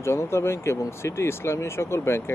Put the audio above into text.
জনতা bank এবং city ইসলামী সকল bank.